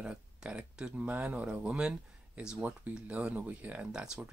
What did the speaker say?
A character man or a woman is what we learn over here, and that's what